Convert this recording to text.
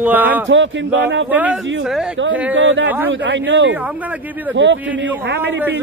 I'm talking, one of them is you. Don't go that route. I know. I'm gonna give you the Talk to me. How many